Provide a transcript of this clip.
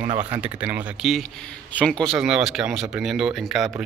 Una bajante que tenemos aquí. Son cosas nuevas que vamos aprendiendo en cada proyecto.